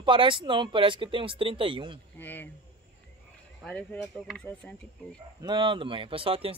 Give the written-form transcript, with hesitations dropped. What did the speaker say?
Parece não, parece que tem uns 31. É. Parece que eu já tô com 60 e pouco. Não, mãe, o pessoal tem uns